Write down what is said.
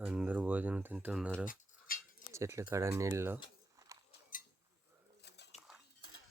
అందరూ భోజనం తింటున్నారు చెట్ల కాడ నీళ్ళలో.